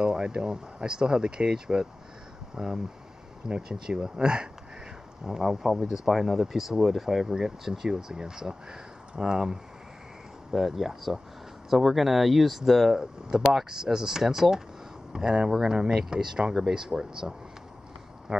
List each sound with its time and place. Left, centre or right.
0.0 s speech: centre
10.5 s speech: centre
18.3 s a sound: right